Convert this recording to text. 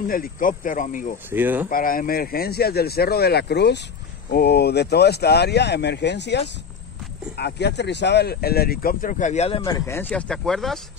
Un helicóptero, amigo. Sí, ¿verdad? Para emergencias del Cerro de la Cruz o de toda esta área, emergencias. Aquí aterrizaba el helicóptero que había de emergencias, ¿te acuerdas?